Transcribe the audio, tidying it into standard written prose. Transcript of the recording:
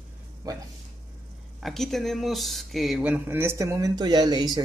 Bueno, aquí tenemos que, bueno, en este momento ya le hice.